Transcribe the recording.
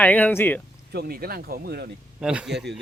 จังซี่ ช่วงนี้กำลังเข้ามือแล้วนี่ นั่น เกียร์ถือ